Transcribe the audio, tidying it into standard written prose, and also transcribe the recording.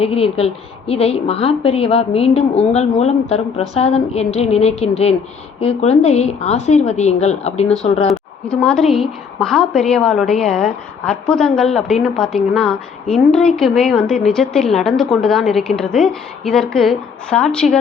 தருகிறீர்கள். இதை மகா பெரியவா மீண்டும் உங்கள் மூலம் தரும் பிரசாதம் என்று நினைக்கின்றேன். இது குழந்தையை ஆசீர்வதியுங்கள் அப்படின்னு சொல்கிறார். இது மாதிரி மகா பெரியவாளுடைய அற்புதங்கள் அப்படின்னு பார்த்தீங்கன்னா இன்றைக்குமே நிஜத்தில் நடந்து கொண்டு தான் இருக்கின்றது. இதற்கு சாட்சிகள்.